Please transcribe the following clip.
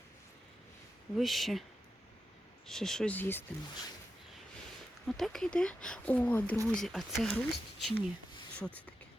Вище ще щось з'їсти можна. Отак йде. О, друзі, а це груздь чи ні? Що це таке?